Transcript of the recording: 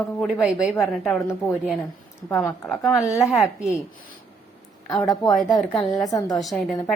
കൂടി bye bye പറഞ്ഞിട്ട് അവിടെ നിന്ന് പോരുകയാണ്. അപ്പോൾ ആ മക്കളൊക്കെ നല്ല ഹാപ്പിയായി. അവിടെ പോയത് അവർക്ക് നല്ല സന്തോഷമായിരുന്നു.